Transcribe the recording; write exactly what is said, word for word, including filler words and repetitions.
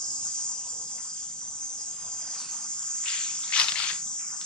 (no speech)